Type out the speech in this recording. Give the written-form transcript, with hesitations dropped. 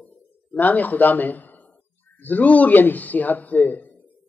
नाम खुदा में ज़रूर यानी सेहत।